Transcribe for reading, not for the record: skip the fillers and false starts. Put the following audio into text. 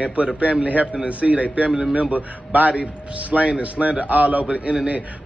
And for the family having to see their family member body slain and slandered all over the internet.